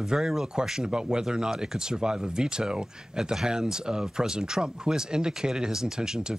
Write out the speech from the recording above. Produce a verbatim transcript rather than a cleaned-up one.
Very real question about whether or not it could survive a veto at the hands of President Trump, who has indicated his intention to.